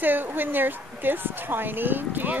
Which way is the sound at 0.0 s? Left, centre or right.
Right.